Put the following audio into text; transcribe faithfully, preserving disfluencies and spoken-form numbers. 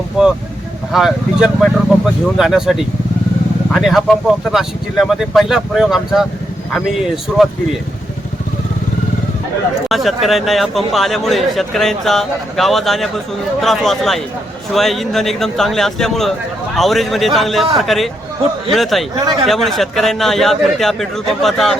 Pump हा diesel petrol pump घेऊन जाण्यासाठी आणि हा पंप फक्त नाशिक जिल्ह्यामध्ये पहिला प्रयोग आमचा आम्ही सुरुवात केली आहे. शेतकऱ्यांना या पंप आल्यामुळे शेतकऱ्यांचा गावात जाण्यापासून त्रास वाचला आहे. शिवाय इंधन एकदम चांगले असल्यामुळं ॲव्हरेजमध्ये चांगल्या प्रकारे मिळत आहे. त्यामुळे शेतकऱ्यांना या फिरत्या पेट्रोल पंपाचा.